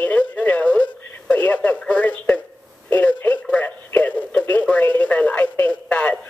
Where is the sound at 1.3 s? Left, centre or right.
Centre.